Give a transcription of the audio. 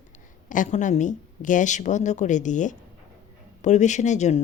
এখন আমি গ্যাস বন্ধ করে দিয়ে পরিবেশনের জন্য।